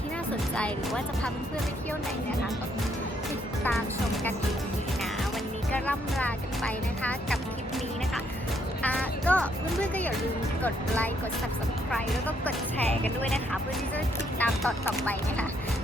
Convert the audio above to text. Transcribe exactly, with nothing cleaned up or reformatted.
ที่น่าสนใจหรือว่าจะพาเพื่อนๆไปเที่ยวไหนนะคะก็ ติดตามชมกันอีกทีนะ วันนี้ก็ร่ำลากันไปนะคะกับคลิปนี้นะคะ อ่ะก็เพื่อนๆก็อย่าลืมกดไลค์กด subscribe แล้วก็กดแชร์กันด้วยนะคะ เพื่อที่จะติดตามตอนต่อไปนะคะ